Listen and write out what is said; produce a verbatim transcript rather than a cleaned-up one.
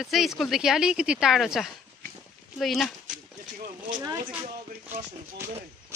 चाहिँ स्कुलदेखि अलिकति टाढो छ। लु हिँड।